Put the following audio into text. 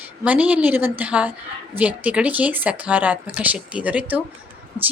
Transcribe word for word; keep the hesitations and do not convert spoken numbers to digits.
ಮನೆಯಲ್ಲಿರುವಂತಹ ವ್ಯಕ್ತಿಗಳಿಗೆ ಸಕಾರಾತ್ಮಕ ಶಕ್ತಿ ದೊರೆತು.